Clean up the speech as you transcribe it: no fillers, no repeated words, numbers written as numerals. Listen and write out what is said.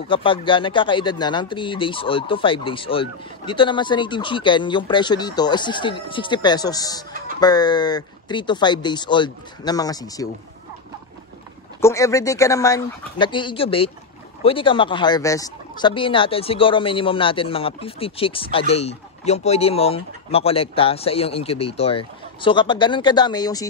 Kapag nagkakaedad na ng 3 days old to 5 days old. Dito naman sa native chicken, yung presyo dito ay 60 pesos per 3 to 5 days old na mga sisiw. Kung everyday ka naman nag-i-incubate, pwede ka maka-harvest. Sabihin natin, siguro minimum natin mga 50 chicks a day yung pwede mong makolekta sa iyong incubator. So kapag ganun kadami yung sisiw,